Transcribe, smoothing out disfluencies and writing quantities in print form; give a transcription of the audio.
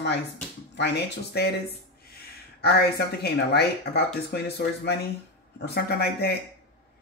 Somebody's financial status. All right, something came to light about this Queen of Swords money or something like that.